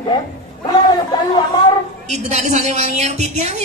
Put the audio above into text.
Ida dané sané wangiang titiang.